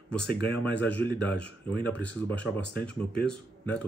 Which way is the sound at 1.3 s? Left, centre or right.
Right.